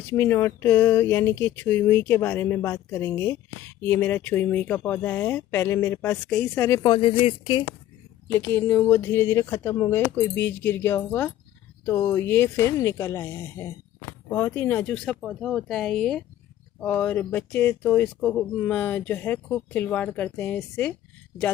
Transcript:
Me not यानी कि छुई मुई के बारे में बात करेंगे। ये मेरा छुई मुई का पौधा है। पहले मेरे पास कई सारे पौधे थे इसके, लेकिन वो धीरे धीरे ख़त्म हो गए, कोई बीज गिर गया होगा तो ये फिर निकल आया है। बहुत ही नाजुक सा पौधा होता है ये, और बच्चे तो इसको जो है खूब खिलवाड़ करते हैं इससे।